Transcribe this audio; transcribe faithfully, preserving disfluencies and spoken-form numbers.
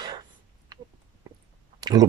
Lub